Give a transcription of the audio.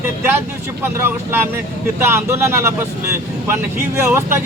त्याच दिवशी 15 ऑगस्टला आम्ही तिथं आंदोलनाला बसलोय, पण ही व्यवस्था.